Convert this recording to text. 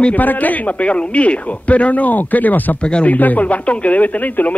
¿Para qué? Lástima pegarle a un viejo. Pero no, ¿qué le vas a pegar a un viejo? Te saco el bastón que debes tener y te lo meto.